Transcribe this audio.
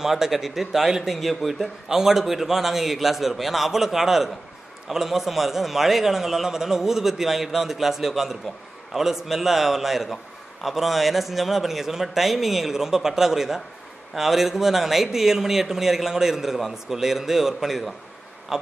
மாட்டை கட்டிட்டு டாய்லெட்டும் இங்கேயே போயிட்டு அவங்க பாட்டுக்கு போயிட்டு இருப்பாங்க, நாங்கள் இங்கே கிளாஸில் இருப்போம். ஏன்னா அவ்வளோ காடாக இருக்கும், அவ்வளோ மோசமாக இருக்கும். அந்த மழை காலங்கள்லாம் பார்த்தோம்னா ஊதுபத்தி வாங்கிட்டு தான் வந்து கிளாஸ்லேயே உட்காந்துருப்போம். அவ்வளோ ஸ்மெல்லாக எல்லாம் இருக்கும். அப்புறம் என்ன செஞ்சோம்னா, இப்போ நீங்கள் சொன்ன மாதிரி டைமிங் எங்களுக்கு ரொம்ப பற்றாக்குறை தான். அவர் இருக்கும்போது நாங்கள் நைட்டு 7 மணி 8 மணி வரைக்கும்லாம் கூட இருந்திருக்கிறோம். அந்த ஸ்கூலில் இருந்து ஒர்க் பண்ணியிருக்கிறோம்.